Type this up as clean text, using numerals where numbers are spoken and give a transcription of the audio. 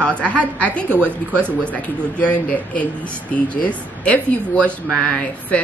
I think it was because it was like, you know, during the early stages. If you've watched my first